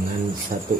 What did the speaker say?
Dengan satu.